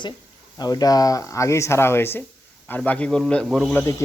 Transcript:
আর ওইটা আগেই সারা হয়েছে। আর বাকি গরুগুলাতে।